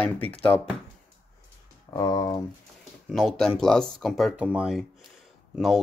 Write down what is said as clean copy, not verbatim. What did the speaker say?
I picked up Note 10 Plus compared to my Note.